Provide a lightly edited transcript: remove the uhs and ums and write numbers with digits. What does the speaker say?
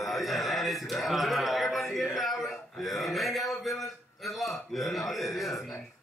Yeah, that is. Everybody get powers. Yeah. You hang out with villains, that's law. Yeah, no, it is. Yeah.